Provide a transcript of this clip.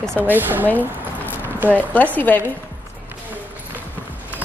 It's a waste of money. But bless you, baby.